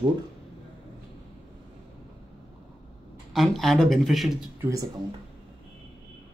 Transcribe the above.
And add a beneficiary to his account.